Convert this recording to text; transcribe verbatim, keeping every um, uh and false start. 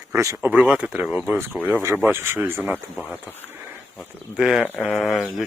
Коротше, обривати треба обов'язково. Я вже бачу, що їх занадто багато. От, де е,